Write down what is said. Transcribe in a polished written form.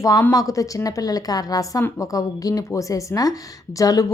వామాకుతో చిన్నపిల్లలకి ఆ రసం ఒక ఉగ్గిన్ని పోసేసిన జలుబు.